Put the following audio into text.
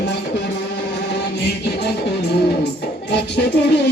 నీతిమంతుడు, రక్షకుడు.